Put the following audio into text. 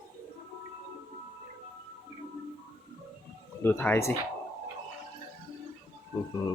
ดูท้ายสิ